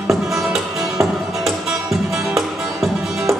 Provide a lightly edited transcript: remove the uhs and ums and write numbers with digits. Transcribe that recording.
(no speech)